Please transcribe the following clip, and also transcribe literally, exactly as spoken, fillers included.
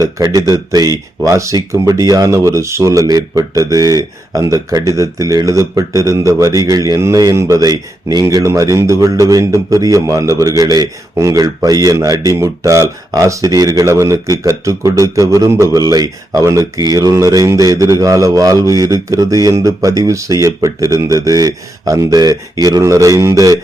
கடிதத்தை வாசிக்கும்படியான ஒரு சூழல் ஏற்பட்டது. அந்த கடிதத்தில் எழுதப்பட்டிருந்த வரிகள் என்ன என்பதை நீங்களும் அறிந்து கொள்ள வேண்டும். பிரியமானவர்களே, உங்கள் பையன் அடிமுட்டால், ஆசிரியர்கள் அவனுக்கு கற்றுக் கொடுக்க விரும்பவில்லை, அவனுக்கு இருள் நிறைந்த எதிர்கால வாழ்வு இருக்கிறது என்று பதிவு செய்யப்பட்டிருந்தது. அந்த இருள் நிறைந்த